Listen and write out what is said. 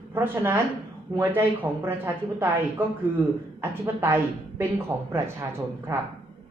เพราะฉะนั้นหัวใจของประชาธิปไตยก็คืออธิปไตยเป็นของประชาชนครับ